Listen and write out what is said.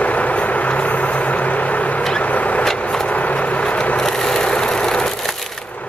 (no speech)